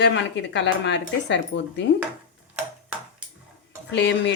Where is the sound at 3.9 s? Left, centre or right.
Left.